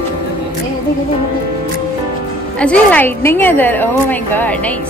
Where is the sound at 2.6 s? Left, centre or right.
Centre.